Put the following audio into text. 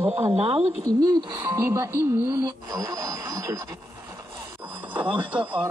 Аналог имеют либо имели.